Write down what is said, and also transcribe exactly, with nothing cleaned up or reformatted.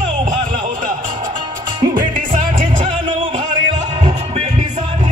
उभारला होता, भेटीसाठी छान उभारीला, भेटीसाठी.